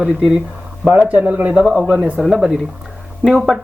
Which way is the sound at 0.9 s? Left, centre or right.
Right.